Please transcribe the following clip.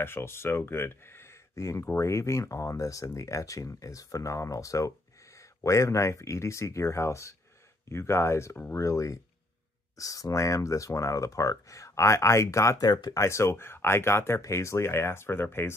Special, so good. The engraving on this and the etching is phenomenal. So Way of Knife, EDC Gearhouse, you guys really slammed this one out of the park. I got their Paisley. I asked for their Paisley.